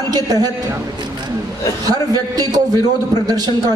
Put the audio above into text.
के तहत हर व्यक्ति को विरोध प्रदर्शन का।